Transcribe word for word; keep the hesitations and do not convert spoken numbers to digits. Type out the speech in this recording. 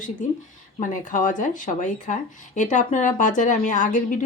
দিন মানে খাওয়া যায়, সবাই খায়। এটা আপনারা বাজারে, আমি আগের ভিডিও।